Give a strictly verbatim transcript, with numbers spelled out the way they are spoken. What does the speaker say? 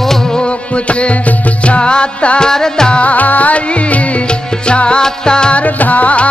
कुछ छातर धारी छातर।